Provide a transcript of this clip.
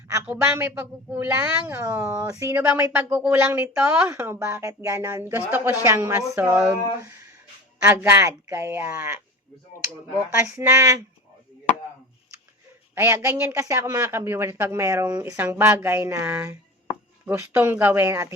Ako ba may pagkukulang? O sino ba may pagkukulang nito? O bakit ganon? Gusto ko siyang masolve agad. Kaya bukas na. Kaya ganyan kasi ako, mga ka-viewers, pag mayroong isang bagay na gustong gawin at